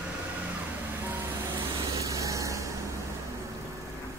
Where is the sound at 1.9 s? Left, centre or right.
Right.